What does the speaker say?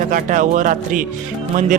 काठ्या व रात्री मंदिर.